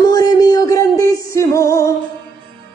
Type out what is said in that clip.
Amore mio grandissimo.